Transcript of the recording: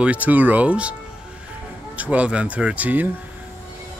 Two rows, 12 and 13.